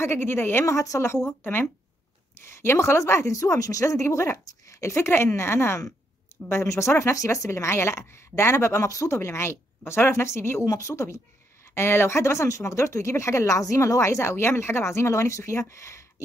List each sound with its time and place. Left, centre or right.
0.0 s a woman's voice: left
0.7 s speech: left
1.0 s speech: left
1.4 s a woman's voice: left
2.3 s speech: left
10.6 s speech: left
11.7 s speech: left